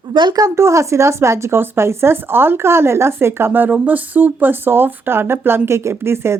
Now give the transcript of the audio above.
Welcome to Haseena's Magic of Spices. Alcohol எல்லாம் சேர்க்காம ரொம்ப சூப்பர் சாஃப்டான ப்ளம் கேக் எப்படி.